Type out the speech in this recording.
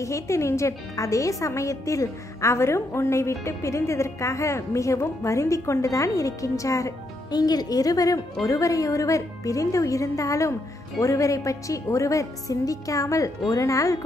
திகைத்து நின்ற அதே சமயத்தில் அவரும் உன்னை விட்டு பிரிந்ததற்காக மிகவும் வருந்தி கொண்டுதான் இருக்கின்றார். நீங்கள் இருவரும் ஒருவரையொருவர் பிரிந்து இருந்தாலும் ஒருவரை பற்றி ஒருவர் சிந்திக்காமல் ஒரு நாள்.